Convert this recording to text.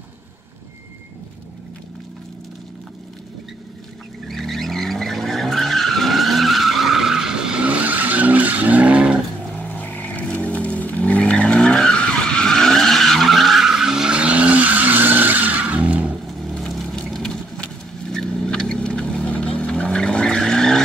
(no speech)